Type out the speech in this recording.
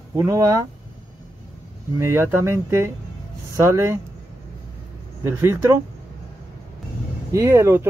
Uno va inmediatamente, sale del filtro y el otro.